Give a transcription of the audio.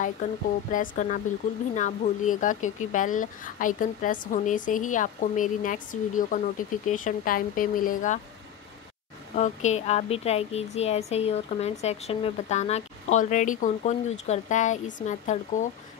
Icon को press करना बिल्कुल भी ना भूलिएगा, क्योंकि bell icon press होने से ही आपको मेरी नेक्स्ट वीडियो का नोटिफिकेशन टाइम पे मिलेगा। ओके, आप भी ट्राई कीजिए ऐसे ही और कमेंट सेक्शन में बताना ऑलरेडी कौन कौन यूज करता है इस मेथड को।